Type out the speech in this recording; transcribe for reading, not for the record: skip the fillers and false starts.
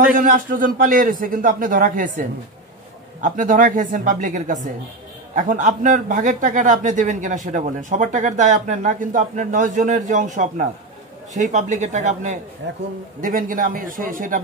9 জন 8 জন পালিয়ে রয়েছে, কিন্তু আপনি ধরা খেয়েছেন, আপনি ধরা খেয়েছেন পাবলিকের কাছে। এখন আপনার ভাগের টাকাটা আপনি দেবেন কিনা সেটা বলেন। সবার টাকার দায় আপনার না, কিন্তু আপনার 9 জনের যে অংশ আপনার, সেই পাবলিকের টাকা আপনি এখন দেবেন কিনা আমি সেটা।